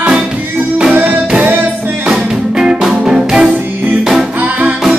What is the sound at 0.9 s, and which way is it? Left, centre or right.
Music, right.